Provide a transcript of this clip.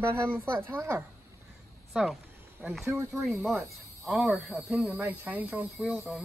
About having a flat tire. So, in 2 or 3 months, our opinion may change on Tweel, on